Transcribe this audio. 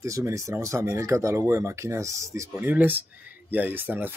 Te suministramos también el catálogo de máquinas disponibles y ahí están las